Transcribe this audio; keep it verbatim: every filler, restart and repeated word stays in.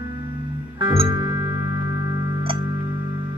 (no speech)